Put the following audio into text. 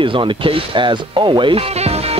Is on the case as always.